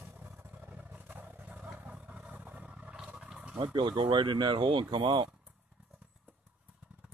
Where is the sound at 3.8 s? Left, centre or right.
Right.